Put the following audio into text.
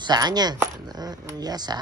Xả nha. Đó, giá xả.